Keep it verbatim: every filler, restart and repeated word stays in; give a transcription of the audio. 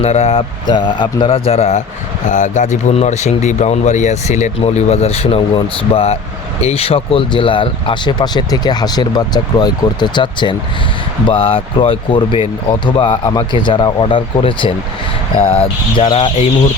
আপনারা আপনারা যারা গাজীপুর, নরসিংদী, ব্রাহ্মণবাড়িয়া, সিলেট, মৌলভীবাজার, সুনামগঞ্জ বা এই সকল জেলার আশেপাশে থেকে হাঁসের বাচ্চা ক্রয় করতে চাচ্ছেন বা ক্রয় করবেন, অথবা আমাকে যারা অর্ডার করেছেন, যারা এই মুহূর্তে।